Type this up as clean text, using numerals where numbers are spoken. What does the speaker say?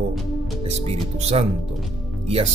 Espíritu Santo. Y así.